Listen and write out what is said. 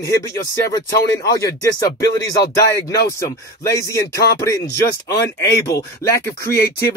Inhibit your serotonin, all your disabilities, I'll diagnose them. Lazy, incompetent, and just unable. Lack of creativity.